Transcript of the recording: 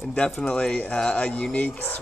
And definitely a unique